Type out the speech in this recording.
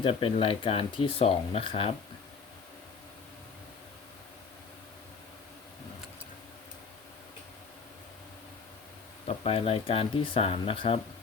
จะเป็นรายการที่2นะครับ ต่อไปรายการที่3นะครับ